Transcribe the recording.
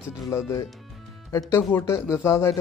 വെച്ചിട്ടുള്ളത്. 8 ഫൂട്ട് നിസാസായിട്ട്.